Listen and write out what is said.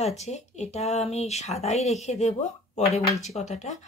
আছে, এটা আমি সাদাই রেখে দেব, পরে বলছি কথাটা।